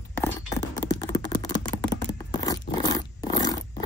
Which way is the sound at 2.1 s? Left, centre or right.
Centre.